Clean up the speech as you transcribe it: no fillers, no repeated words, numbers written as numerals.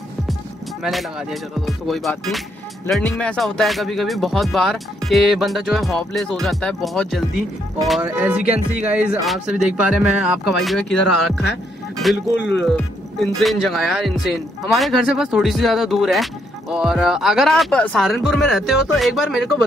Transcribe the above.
मैंने लगा दिया, चलो दोस्तों कोई बात नहीं। लर्निंग में ऐसा होता है कभी कभी बहुत बार कि बंदा जो है होपलेस हो जाता है बहुत जल्दी। और as you can see guys, आप सभी देख पा रहे हैं मैं आपका भाई जो है किधर आ रखा है, बिल्कुल इंसेन जगह यार, इंसेन। हमारे घर से बस थोड़ी सी ज़्यादा दूर है। और अगर आप सहारनपुर में रहते हो तो एक बार मेरे को।